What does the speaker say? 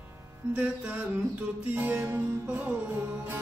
De tanto tiempo.